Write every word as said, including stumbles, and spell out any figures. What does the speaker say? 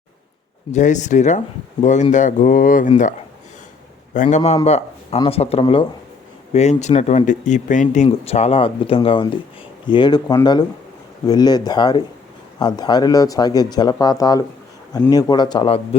జై శ్రీరామ్, గోవింద గోవింద. వెంగమాంబ అన్నసత్రంలో వేయించినటువంటి ఈ పెయింటింగ్ చాలా అద్భుతంగా ఉంది. ఏడు కొండలు వెళ్ళే దారి, ఆ దారిలో సాగే జలపాతాలు అన్నీ కూడా చాలా అద్భుతంగా.